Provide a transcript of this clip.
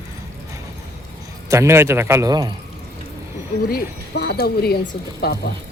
ತಣ್ಣಗಾಯ್ತದ ಕಾಲು? ಉರಿ, ಪಾದ ಉರಿ ಅನ್ಸುತ್ತೆ ಪಾಪ.